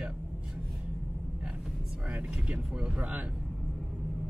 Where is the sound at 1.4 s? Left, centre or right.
Centre.